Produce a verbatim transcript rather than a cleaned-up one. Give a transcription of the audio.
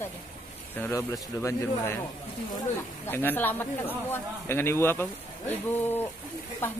Setengah dua belas sudah banjir mulai ya. Dengan selamatkan semua. Dengan ibu apa, Bu? Ibu Fahmi.